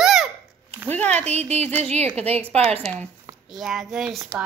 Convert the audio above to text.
We're going to have to eat these this year because they expire soon. Yeah, good spot.